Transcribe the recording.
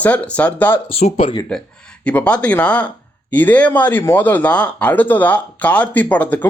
Sardar super hit. இப்போ பார்த்தீங்கன்னா இதே மாதிரி மோதல் தான் அடுத்ததாக கார்த்தி படத்துக்கும்.